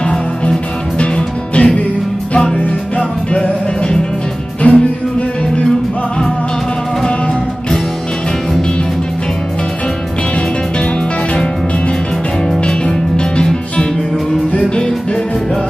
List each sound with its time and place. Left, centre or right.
0.0 s music: left
4.6 s music: left
12.6 s music: left